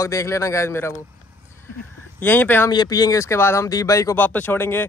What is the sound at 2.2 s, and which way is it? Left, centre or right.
Speech, centre.